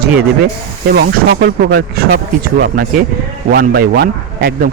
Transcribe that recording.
বুঝিয়ে দেবে এবং সকল প্রকার সব কিছু আপনাকে one by one একদম।